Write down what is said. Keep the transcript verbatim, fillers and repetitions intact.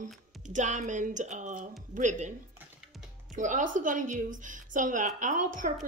diamond uh, ribbon. We're also gonna use some of our all-purpose